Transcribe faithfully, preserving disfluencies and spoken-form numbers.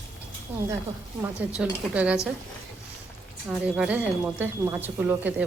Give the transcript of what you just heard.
দেখো মাছের ঝোল ফুটে গেছে, আর এবারে এর মধ্যে মাছগুলোকে দেব।